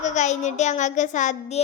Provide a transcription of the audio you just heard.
കഴിഞ്ഞിട്ട് ഞങ്ങൾക്ക് സദ്യ.